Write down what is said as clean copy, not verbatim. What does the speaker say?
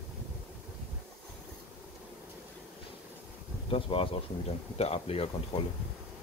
Das war es auch schon wieder mit der Ablegerkontrolle.